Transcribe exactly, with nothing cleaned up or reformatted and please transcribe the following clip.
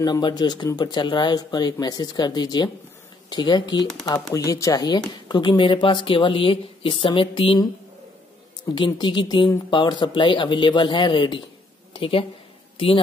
Number जो screen पर चल रहा है उस पर एक मैसेज कर दीजिए, ठीक है, कि आपको ये चाहिए, क्योंकि मेरे पास केवल ये इस समय तीन गिनती की तीन power supply available है रेडी, ठीक है, तीन।